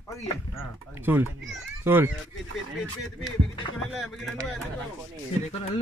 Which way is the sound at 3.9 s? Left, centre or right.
Centre.